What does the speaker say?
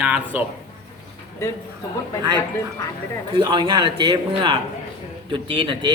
งานศพ เดินสมมติไป ให้ เดินผ่านไปได้ไหม คือเอาง่ายๆละเจ๊เมื่อ จุดจีนอ่ะเจ๊